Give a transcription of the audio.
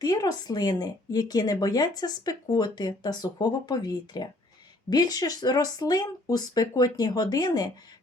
Ті рослини, які не бояться спекоти та сухого повітря. Більшість рослин у спекотні години.